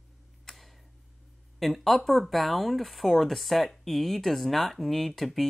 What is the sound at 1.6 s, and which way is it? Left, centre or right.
Speech, centre.